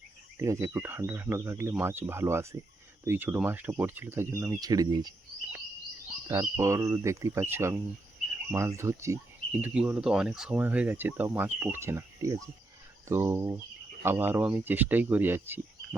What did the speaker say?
ঠিক আছে। একটু ঠান্ডা ঠান্ডা থাকলে মাছ ভালো আসে। তো এই ছোটো মাছটা পড়ছিল, তাই জন্য আমি ছেড়ে দিয়েছি। তারপর দেখতেই পাচ্ছ আমি মাছ ধরছি, কিন্তু কী বলতো অনেক সময় হয়ে গেছে, তাও মাছ পড়ছে না, ঠিক আছে। তো আবারও আমি চেষ্টাই করে যাচ্ছি।